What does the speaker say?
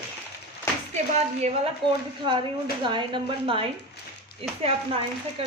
इसके बाद ये वाला कोड दिखा रही हूँ, डिज़ाइन नंबर 9। इसे आप 9 से कर।